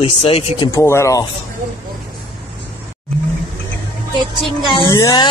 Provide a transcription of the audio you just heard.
Safe, you can pull that off. Qué chingado. Yeah.